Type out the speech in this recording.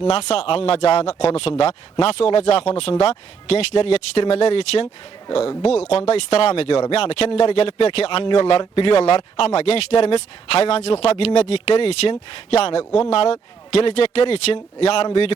Nasıl alınacağı konusunda, nasıl olacağı konusunda gençleri yetiştirmeleri için bu konuda istirham ediyorum. Yani kendileri gelip belki anlıyorlar, biliyorlar ama gençlerimiz hayvancılıkla bilmedikleri için yani onları gelecekleri için yarın büyüdük.